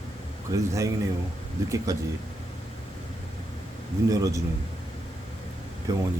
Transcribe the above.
그래도 다행이네요. 늦게까지 문 열어주는 병원이.